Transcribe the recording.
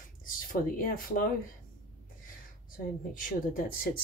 This is for the airflow. So make sure that that sits